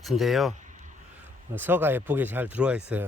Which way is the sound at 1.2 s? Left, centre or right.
Centre.